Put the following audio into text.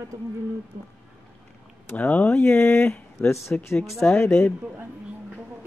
Itong giluto. Oh yeah, let's look excited. Kuan imong buhok.